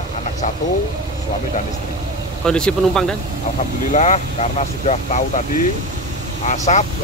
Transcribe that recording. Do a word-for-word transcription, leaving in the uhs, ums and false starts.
Anak satu, suami dan istri. Kondisi penumpang dan? Alhamdulillah, karena sudah tahu tadi asap.